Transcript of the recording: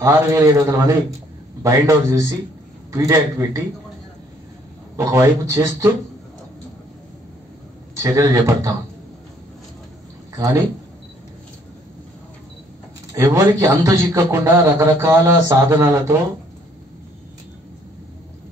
6,700 మందిని bind over చేసి PD act పెట్టి ఒకవైపు చేస్తూ చర్యలు చేపడతాం. కానీ ఎవరికి అంతు చిక్కకుండా రకరకాల సాధనాలతో.